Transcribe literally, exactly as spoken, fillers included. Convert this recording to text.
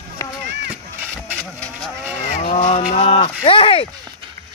Oh, nah. Hey!